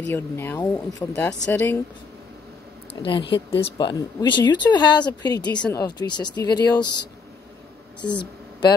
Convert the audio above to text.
Video now and from that setting, and then hit this button, which YouTube has a pretty decent of 360 videos. This is better.